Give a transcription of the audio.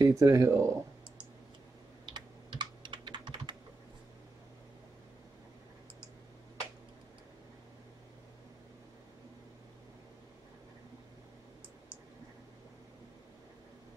To the hill.